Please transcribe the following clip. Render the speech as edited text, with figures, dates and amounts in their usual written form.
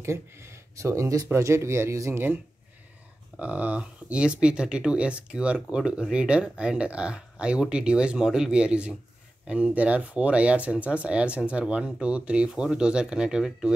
Okay, so in this project we are using an ESP32S QR code reader and IoT device module we are using, and there are four IR sensors, IR sensor 1, 2, 3, 4, those are connected with two.